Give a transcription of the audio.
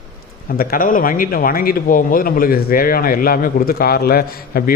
அந்த கடவுளை வணங்கிட்டு போகும்போது நம்மளுக்கு தேவையான எல்லாமே கொடுத்து காரில்.